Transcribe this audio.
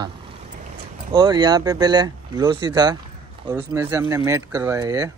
और यहाँ पे पहले ग्लोसी था और उसमें से हमने मैट करवाया है।